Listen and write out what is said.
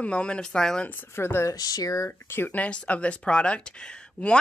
A moment of silence for the sheer cuteness of this product.